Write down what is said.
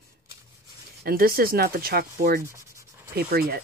And this is not the chalkboard paper yet.